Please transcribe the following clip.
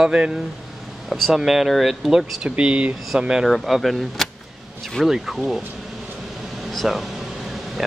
Oven of some manner. It looks to be some manner of oven. It's really cool. So, yeah.